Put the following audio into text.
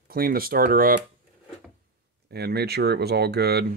Cleaned the starter up and made sure it was all good.